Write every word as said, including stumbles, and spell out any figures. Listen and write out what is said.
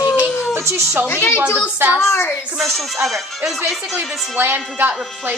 But she showed me one of the best commercials ever. It was basically this lamp who got replaced.